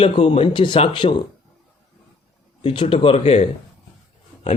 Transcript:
మంచి సాక్ష్యం ఇచ్చుట కొరకే.